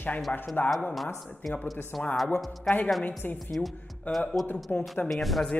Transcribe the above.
Embaixo da água, mas tem a proteção à água, carregamento sem fio. Outro ponto também, a traseira.